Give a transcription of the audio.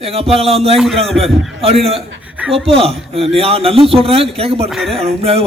எங்கள் அப்பாக்கெல்லாம் வந்து வாங்கி கொடுக்குறாங்க பாரு அப்படின்னு. ஓப்போ, நீ நல்லது சொல்கிறேன், நீ கேட்க மாட்டேங்கிறாரு. ஆனால் உண்மையாகவே.